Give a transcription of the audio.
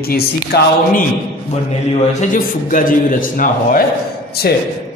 કેશિકાઓની બનેલી હોય છે, જે ફુગ્ગા જેવી રચના હોય છે.